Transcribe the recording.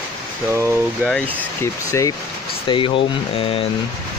So guys, keep safe, stay home, and